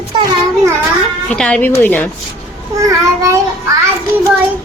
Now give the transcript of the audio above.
এটা আরবি বই না। আরবি বই।